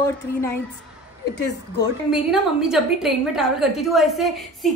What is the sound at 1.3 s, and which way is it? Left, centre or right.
Speech, left.